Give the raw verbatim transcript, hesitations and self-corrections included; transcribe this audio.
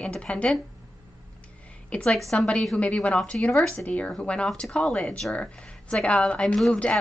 Independent. It's like somebody who maybe went off to university or who went off to college, or it's like uh, I moved out.